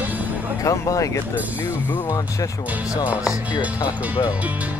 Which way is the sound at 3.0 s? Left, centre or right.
Right.